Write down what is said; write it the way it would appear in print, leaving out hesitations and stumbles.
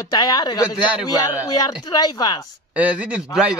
Tayari kabisa. Tayari bwana. We are drivers. This is driver.